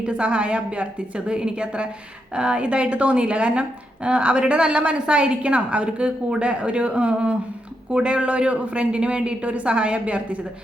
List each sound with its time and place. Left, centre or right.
0.0 s a woman's voice: right
1.3 s a man's voice: right